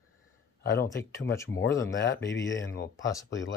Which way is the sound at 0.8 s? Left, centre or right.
Centre.